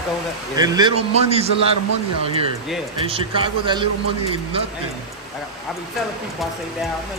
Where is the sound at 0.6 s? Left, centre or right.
Centre.